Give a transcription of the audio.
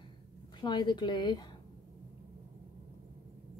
Apply the glue.